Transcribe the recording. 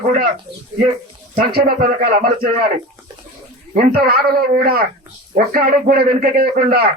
కూడా ఈ సంక్షేమ పథకాలు అమలు చేయాలి. ఇంత వానలో కూడా ఒక్క అడుగు కూడా వెనుకకేయకుండా.